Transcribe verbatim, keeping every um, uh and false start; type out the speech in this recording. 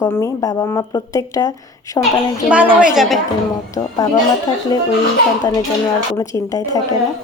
বাবা মা প্রত্যেকটা সন্তানের জন্য ভালো হয়ে যাবে। আশীর্বাদের মতো। বাবা মা থাকলে ওই সন্তানের জন্য আর কোনো চিন্তাই থাকে না।